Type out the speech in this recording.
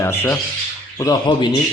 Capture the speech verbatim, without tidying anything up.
Bu da Hobby'nin.